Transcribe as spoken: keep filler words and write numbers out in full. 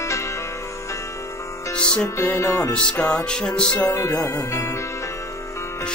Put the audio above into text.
Sipping on a scotch and soda.